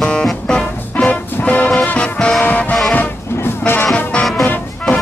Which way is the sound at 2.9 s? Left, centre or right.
Left.